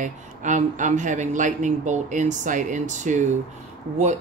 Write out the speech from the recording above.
I'm having lightning bolt insight into what